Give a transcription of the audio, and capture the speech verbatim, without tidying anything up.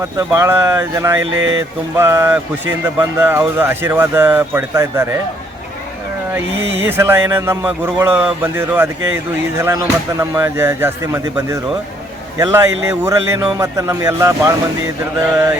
ಮತ್ತು ಭಾಳ ಜನ ಇಲ್ಲಿ ತುಂಬ ಖುಷಿಯಿಂದ ಬಂದು ಅವ್ರ ಆಶೀರ್ವಾದ ಪಡಿತಾ ಇದ್ದಾರೆ. ಆ, ಈ ಈ ಸಲ ಏನೋ ನಮ್ಮ ಗುರುಗಳು ಬಂದಿದ್ರು, ಅದಕ್ಕೆ ಇದು ಈ ಸಲನೂ ಮತ್ತು ನಮ್ಮ ಜ- ಜಾಸ್ತಿ ಮಂದಿ ಬಂದಿದ್ರು. ಎಲ್ಲ ಇಲ್ಲಿ ಊರಲ್ಲಿನೂ ಮತ್ತು ನಮ್ಮ ಎಲ್ಲ ಭಾಳ ಮಂದಿ ಇದ್ರದ್ದು.